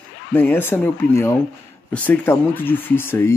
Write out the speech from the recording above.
Bem, essa é a minha opinião. Eu sei que tá muito difícil aí.